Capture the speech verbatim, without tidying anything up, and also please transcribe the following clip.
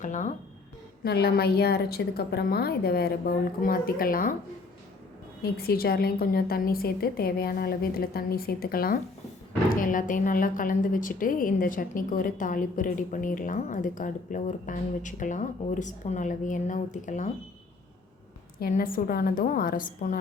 நல்லா மையாக அரைச்சதுக்கப்புறமா இதை வேறு பவுலுக்கு மாற்றிக்கலாம். மிக்சி ஜார்லேயும் கொஞ்சம் தண்ணி சேர்த்து தேவையான அளவு இதில் தண்ணி சேர்த்துக்கலாம். எல்லாத்தையும் நல்லா கலந்து வச்சுட்டு இந்த சட்னிக்கு ஒரு தாளிப்பு ரெடி பண்ணிடலாம். அதுக்கு அடுப்பில் ஒரு பேன் வச்சுக்கலாம். ஒரு ஸ்பூன் அளவு எண்ணெய் ஊற்றிக்கலாம். எண்ணெய் சூடானதும் அரை ஸ்பூன்.